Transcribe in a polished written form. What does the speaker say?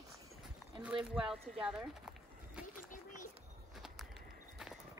And live well together.